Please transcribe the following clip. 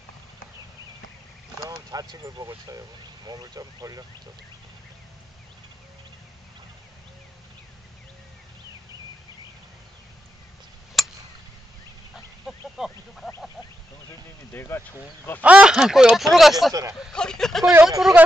좀 좌측을 보고 쳐요. 몸을 좀 돌려. 좀. 어디로 가? 형수님이 내가 좋은 거. 아, 그 옆으로 갔어. 괜찮아. 그 옆으로 갔어.